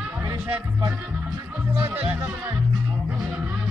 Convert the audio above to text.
Finish head.